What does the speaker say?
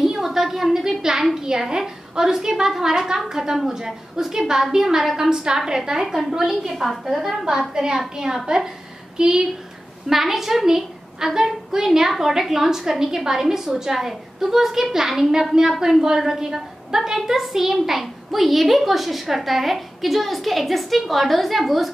नहीं होता कि हमने कोई प्लान किया है और उसके बाद हमारा काम खत्म हो जाए, उसके बाद भी हमारा काम स्टार्ट रहता है कंट्रोलिंग के पास तक। अगर हम बात करें आपके यहाँ पर कि मैनेजर ने अगर कोई नया प्रोडक्ट लॉन्च करने के बारे में सोचा है तो वो उसके प्लानिंग में अपने आप को इन्वॉल्व रखेगा, but at the same time वो ये भी कोशिश करता है कि जो उसके एग्जिस्टिंग ऑर्डर्स हैं वो।